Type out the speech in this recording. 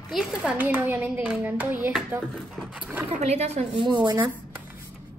Y esto también, obviamente, que me encantó. Y esto. Estas paletas son muy buenas.